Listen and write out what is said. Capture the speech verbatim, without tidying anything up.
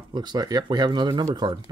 Looks like, yep, we have another number card.